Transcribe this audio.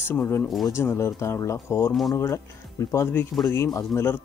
മുഴുവൻ ഊർജ്ജം നിലനിർത്താനുള്ള ഹോർമോണുകൾ ഉൽപ്പാദിപ്പിക്കപ്പെടുകയും അത്.